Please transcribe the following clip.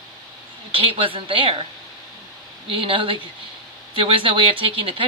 Kate wasn't there. You know, like, there was no way of taking the